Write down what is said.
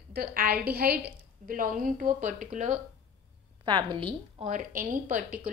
The aldehyde belonging to a particular family or any particular